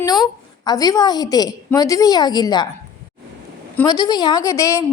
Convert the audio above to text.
ಅವಿವಾಹಿತೆ, ಮದುವೆಯಾಗಿಲ್ಲ. ಮದುವೆಯಾಗದೆ.